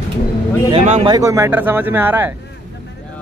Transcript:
हेमांग भाई कोई मैटर समझ में आ रहा है?